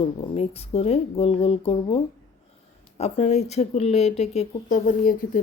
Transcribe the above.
Mix করে গোল গোল করব। আপনারা ইচ্ছা করলে এটাকে কোপ্তা বানিয়ে খেতে।